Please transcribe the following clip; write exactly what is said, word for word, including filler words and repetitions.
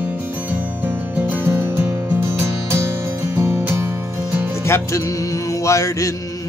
The captain wired in.